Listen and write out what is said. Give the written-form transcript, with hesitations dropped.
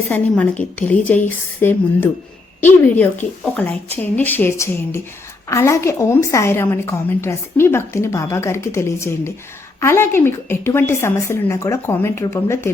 మనకి తెలియజేసే ముందు ఈ వీడియోకి ఒక లైక్ చేయండి, షేర్ చేయండి. అలాగే ఓం సాయిరామ్ అని కామెంట్ రాసి మీ భక్తిని బాబా గారికి తెలియజేయండి. అలాగే మీకు ఎటువంటి సమస్యలున్నా కూడా కామెంట్ రూపంలో.